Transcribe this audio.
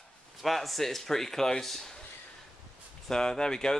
That's it, it's pretty close. So there we go.